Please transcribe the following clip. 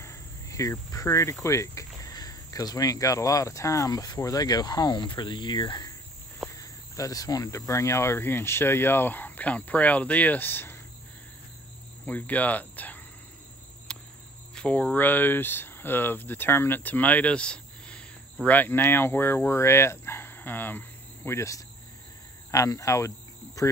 Here pretty quick, because we ain't got a lot of time before they go home for the year. I just wanted to bring y'all over here and show y'all. I'm kind of proud of this. We've got 4 rows of determinate tomatoes right now where we're at. I would